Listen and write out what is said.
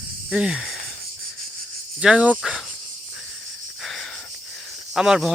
যাই হোক, আমার ভয়।